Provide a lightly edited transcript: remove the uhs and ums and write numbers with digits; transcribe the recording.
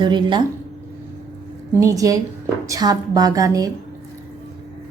আলহামদুলিল্লাহ, নিজের ছাদ বাগানের।